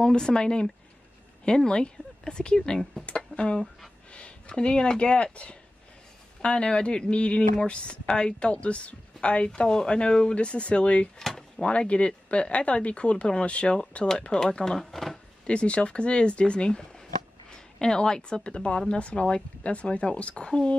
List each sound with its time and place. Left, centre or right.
0.0 s speech: centre
9.7 s speech: left
11.2 s a sound: centre
11.6 s a woman's voice: left
14.6 s speech: centre
15.4 s speech: left